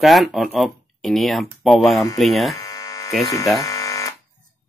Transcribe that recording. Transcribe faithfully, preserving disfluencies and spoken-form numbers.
On off ini power amplinya. Oke, sudah.